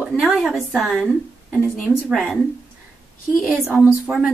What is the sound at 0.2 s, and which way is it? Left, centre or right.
A woman's voice, centre.